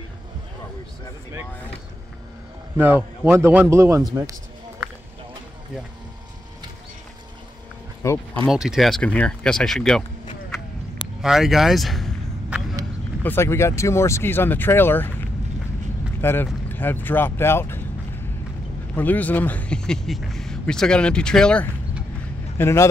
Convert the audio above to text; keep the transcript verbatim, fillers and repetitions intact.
What are we, seventy miles? No, one the one blue one's mixed. Oh, okay. That one. Yeah. Oh, I'm multitasking here. Guess I should go. All right, guys. Looks like we got two more skis on the trailer that have, have dropped out. We're losing them. We still got an empty trailer and another.